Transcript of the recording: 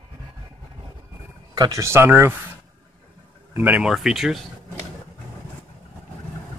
Got your sunroof and many more features.